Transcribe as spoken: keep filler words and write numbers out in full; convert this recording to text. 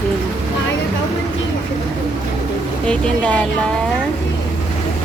Eighteen dollar.